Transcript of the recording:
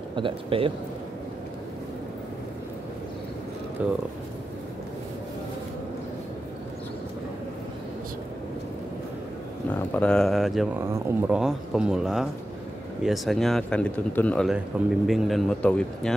Agak cepat ya. Tuh. Nah, para jemaah umroh pemula biasanya akan dituntun oleh pembimbing dan mutawifnya.